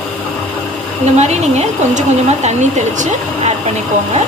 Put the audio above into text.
இந்த மாதிரி நீங்கள் கொஞ்சம் கொஞ்சமாக தண்ணி தெளித்து ஆட் பண்ணிக்கோங்க.